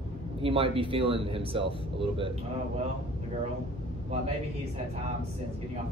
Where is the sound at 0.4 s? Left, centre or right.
Centre.